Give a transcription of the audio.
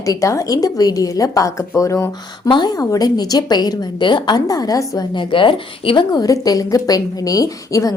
தான் இந்த வீடியோல பார்க்க போறோம். மாயாவோட நிஜ பெயர் வந்து அந்தாரா ஸ்வர்ணகர். இவங்க ஒரு தெலுங்கு பெண்மணி. இவங்க